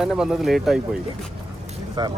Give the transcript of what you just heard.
തന്നെ വന്നത് ലേറ്റായി പോയി.